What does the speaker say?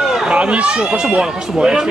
Bravissimo, questo è buono, questo è buono.